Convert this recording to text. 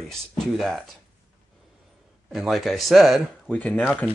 To that. And like I said, we can now